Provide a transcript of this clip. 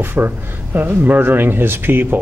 For murdering his people.